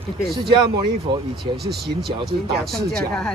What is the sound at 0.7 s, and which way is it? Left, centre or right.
Speech, centre.